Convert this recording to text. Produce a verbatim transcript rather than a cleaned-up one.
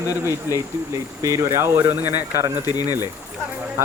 ഒരു light light പേര് പറയാം. ആ ഓരോന്നിങ്ങനെ കറങ്ങ് തിരിയണില്ലേ?